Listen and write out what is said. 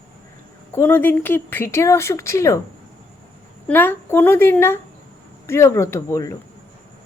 কোনো দিন কি ফিটের অসুখ ছিল? না, কোনো দিন না, প্রিয়ব্রত বলল।